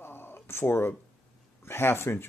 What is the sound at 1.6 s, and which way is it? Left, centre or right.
Speech, left.